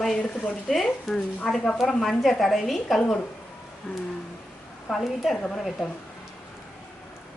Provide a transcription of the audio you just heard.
எடுத்து போட்டுட்டு அதுக்கப்புறம் மஞ்சள் தடவி கழுவணும். கழுவிட்டு அதுக்கப்புறம் வெட்டணும்.